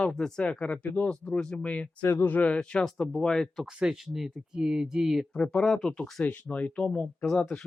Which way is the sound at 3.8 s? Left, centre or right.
Centre.